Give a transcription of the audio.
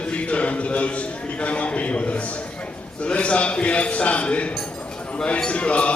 Return to those who cannot be with us. So let's be upstanding and raise the glass.